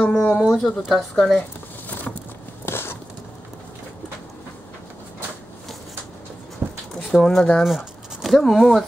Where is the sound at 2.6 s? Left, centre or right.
Left.